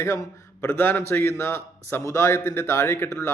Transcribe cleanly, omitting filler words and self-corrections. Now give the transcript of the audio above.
അദ്ദേഹം പ്രദാനം ചെയ്യുന്ന സമുദായത്തിന്റെ താഴേക്കെട്ടിലുള്ള